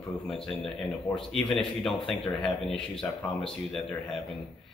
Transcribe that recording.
Improvements in the horse. Even if you don't think they're having issues, I promise you that they're having